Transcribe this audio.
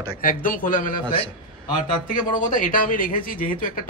একদম খোলামেলা ফ্ল্যাট। আর তার থেকে বড় কথা, এটা আমি রেখেছি যেহেতু একটা।